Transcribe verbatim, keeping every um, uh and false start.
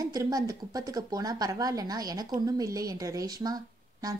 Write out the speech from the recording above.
திரும்ப அந்த குப்பத்துக்கு போனா பரவாயில்லனா எனக்கு ஒன்றும் இல்லை என்ற ரேஷ்மா, நான்.